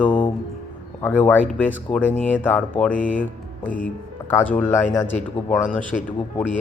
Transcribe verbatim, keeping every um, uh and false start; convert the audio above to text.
তো আগে white base করে নিয়ে তারপরে ওই কাজল লাইনার যেটুকু পরানো সেটুকু পরিয়ে।